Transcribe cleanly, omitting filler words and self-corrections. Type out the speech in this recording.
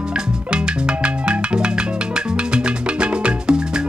(no speech)